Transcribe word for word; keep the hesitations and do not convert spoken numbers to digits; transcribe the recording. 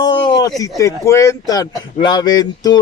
No, si te cuentan la aventura.